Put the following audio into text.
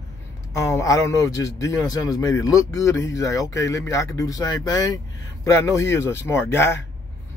I don't know if just Deion Sanders made it look good and he's like, okay, I can do the same thing. But I know he is a smart guy.